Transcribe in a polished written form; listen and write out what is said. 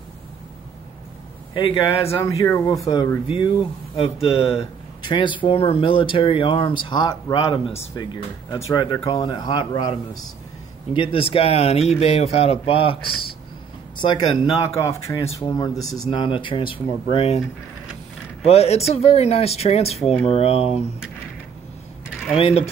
Hey guys, I'm here with a review of the Transformer Military Arms Hot Rodimus figure. That's right, they're calling it Hot Rodimus. You can get this guy on eBay without a box. It's like a knockoff Transformer. This is not a Transformer brand. But it's a very nice Transformer. I mean, the